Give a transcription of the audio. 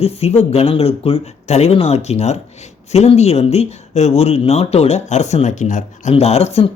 சிவகணங்களுக்குள் தலைவனாக்கினார். சிலந்தியை ஒரு நாட்டோட அரசனாக்கினார். அந்த அரசன்.